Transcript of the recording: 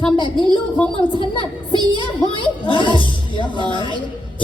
ทำแบบนี้ลูกของหม่อมฉันน่ะเสียหอย เสียหาย